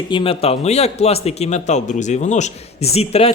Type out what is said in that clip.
І метал. Ну як пластик і метал, друзі? Воно ж зітре.